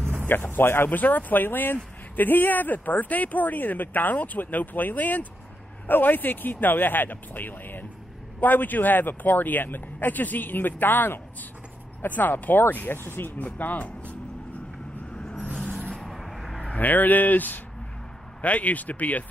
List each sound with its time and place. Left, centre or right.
0.3 s speech: left
0.8 s speech: left
5.9 s speech: left
13.0 s speech: left
13.4 s speech: left
15.9 s vehicle: centre
16.7 s speech: left